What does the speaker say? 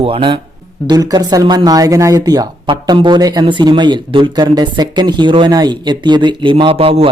ആണ്. ദുൽഖർ സൽമാൻ നായകനായെത്തിയ പട്ടം പോലെ എന്ന സിനിമയിൽ ദുൽഖറിന്റെ സെക്കൻഡ് ഹീറോയിനായി എത്തിയത് ലിമ ബാബു.